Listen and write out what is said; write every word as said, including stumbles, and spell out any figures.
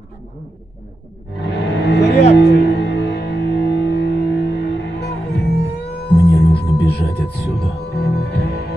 За реакцией. Мне нужно бежать отсюда.